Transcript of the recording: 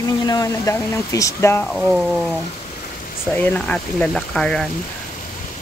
Tingnan nyo naman, ang dami ng fish da. Oh. So, ayan ang ating lalakaran.